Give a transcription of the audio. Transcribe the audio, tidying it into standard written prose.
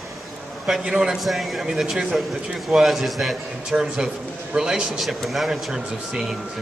But you know what I'm saying? I mean, the truth is that in terms of relationship, but not in terms of scenes.